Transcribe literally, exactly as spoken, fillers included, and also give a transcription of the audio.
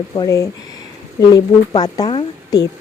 তারপরে লেবুর পাতা।